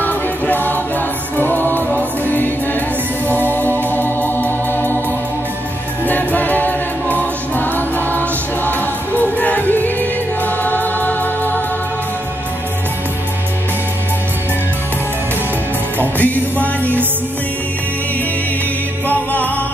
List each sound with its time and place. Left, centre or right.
0.0 s music: left
3.9 s music: left
6.0 s choir: left
16.0 s music: left
19.0 s music: left